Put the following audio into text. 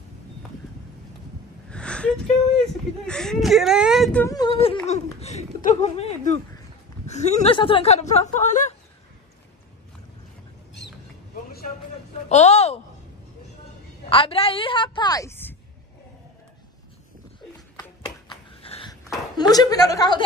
Gente, que é isso? Que doideira. Credo, mano. Eu tô com medo. E nós tá trancado pra fora. Vamos chamar. Ô! Abre aí, rapaz. Murcha o pneu do carro dele.